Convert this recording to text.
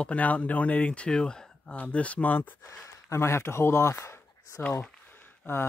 Helping out and donating to. This month I might have to hold off. So.